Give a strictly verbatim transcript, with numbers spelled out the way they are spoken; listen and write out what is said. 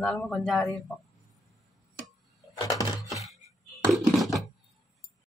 இருந்தாலும் கொஞ்சம் ஆறி இருக்கும்.